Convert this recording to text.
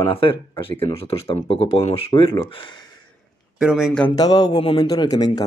Van a hacer, así que nosotros tampoco podemos subirlo. Pero me encantaba, hubo un momento en el que me encantaba.